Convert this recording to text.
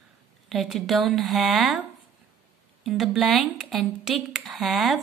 Write it down have in the blank and tick have.